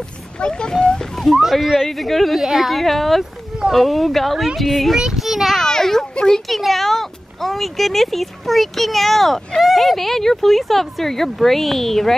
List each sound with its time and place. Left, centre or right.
0.4 s speech: centre
1.3 s a child's voice: centre
5.7 s children playing: centre
6.4 s a child's voice: centre